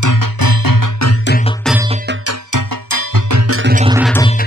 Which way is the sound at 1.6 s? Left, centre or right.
Centre.